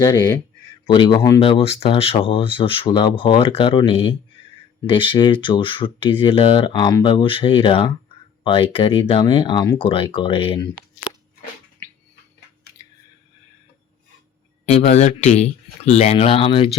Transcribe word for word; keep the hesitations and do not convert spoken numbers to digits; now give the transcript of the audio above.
বাজারে পরিবহন ব্যবস্থা সহজ ও সুলভ হওয়ার কারণে দেশের চৌষট্টি জেলার আম ব্যবসায়ীরা পাইকারি দামে আম ক্রয় করেন। এই বাজারটি ল্যাংড়া আমের।